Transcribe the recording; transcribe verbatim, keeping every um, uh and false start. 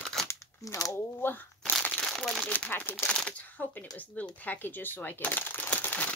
No. One big package. I was hoping it was little packages so I could